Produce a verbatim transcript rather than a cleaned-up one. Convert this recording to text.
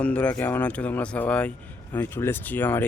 বন্ধুরা, কেমন আছো তোমরা সবাই? আমি চলে এসেছি আমার।